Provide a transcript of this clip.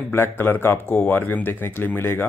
Black colour का आपको ORVM देखने के लिए मिलेगा।